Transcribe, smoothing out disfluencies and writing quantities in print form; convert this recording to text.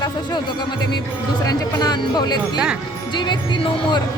असं शोधकामध्ये मी दुसऱ्यांचे पण अनुभवलेत की जी व्यक्ती नो मोर.